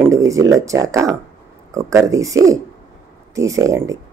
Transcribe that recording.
2 విజిల్లు వచ్చాక కుక్కర్ తీసేయండి.